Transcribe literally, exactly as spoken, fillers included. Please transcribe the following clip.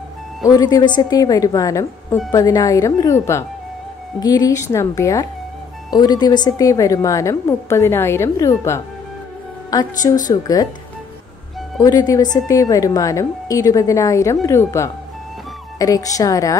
ഒരു ദിവസത്തെ വരുമാനം മുപ്പതിനായിരം രൂപ. ഗിരീഷ് നമ്പ്യാർ, ഒരു ദിവസത്തെ വരുമാനം മുപ്പതിനായിരം രൂപ. അച്ചു സുഗത്, ഒരു ദിവസത്തെ വരുമാനം ഇരുപതിനായിരം രൂപ. രക്ഷാരാജ്.